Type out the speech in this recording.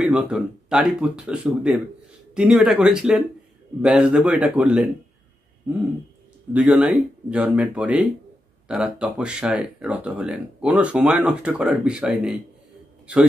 মতন তারই পুত্র শুকদেব, তিনিও এটা করেছিলেন, ব্যাসদেবও এটা করলেন। দুজনাই জন্মের পরেই তারা তপস্যায় রত হলেন। কোনো সময় নষ্ট করার বিষয় নেই।